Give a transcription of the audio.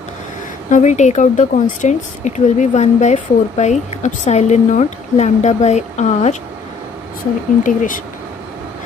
Now we'll take out the constants. It will be 1 by 4 pi epsilon naught lambda by r, sorry, integration.